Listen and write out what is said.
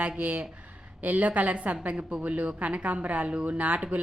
అలాగే yellow colour సంపంగి పువ్వులు, కనకాంబరాలు, నాటు.